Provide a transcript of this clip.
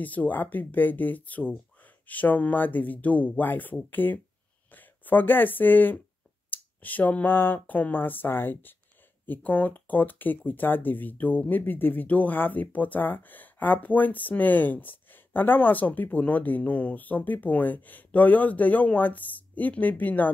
So happy birthday to Chioma, Davido wife, okay? Forget say Chioma come outside, he can't cut cake without Davido. Maybe Davido have important appointment. Now that one some people not they know. Some people they just want, if maybe now.